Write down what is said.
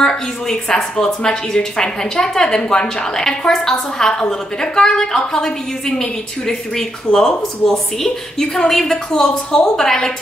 Easily accessible. It's much easier to find pancetta than guanciale. I, of course, also have a little bit of garlic. I'll probably be using maybe 2 to 3 cloves, we'll see. You can leave the cloves whole, but I like to